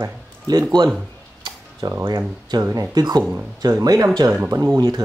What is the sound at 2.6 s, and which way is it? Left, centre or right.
Speech, right.